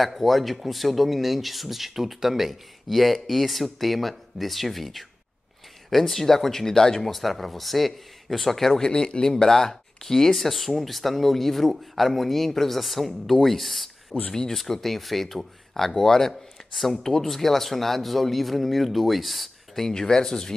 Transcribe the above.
Acorde com seu dominante substituto também. E é esse o tema deste vídeo. Antes de dar continuidade e mostrar para você, eu só quero lembrar que esse assunto está no meu livro Harmonia e Improvisação 2. Os vídeos que eu tenho feito agora são todos relacionados ao livro número 2. Tem diversos